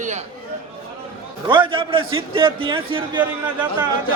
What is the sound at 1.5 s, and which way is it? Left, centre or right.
A man's voice, centre.